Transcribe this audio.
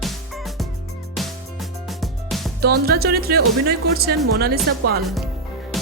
তন্দ্রা চরিত্রে অভিনয় করছেন মোনালিসা পাল।